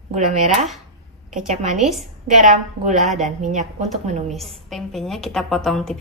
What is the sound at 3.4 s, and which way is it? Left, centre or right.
Speech, centre.